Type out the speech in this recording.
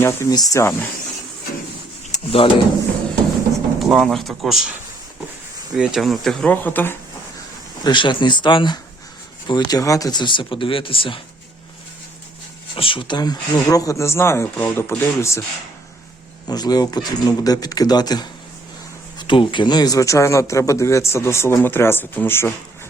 Місцями. Далі в планах також витягнути грохота, решетний стан, повитягати це все, подивитися. Що там? Ну, грохот не знаю, правда, подивлюся. Можливо, потрібно буде підкидати втулки. Ну і, звичайно, треба дивитися до соломотрясів, тому що